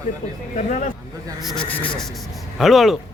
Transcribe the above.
हळूहळू.